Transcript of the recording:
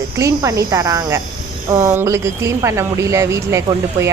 Clean பண்ணி தராங்க. உங்களுக்கு க்ளீன் பண்ண முடியல வீட்டில் கொண்டு போய்.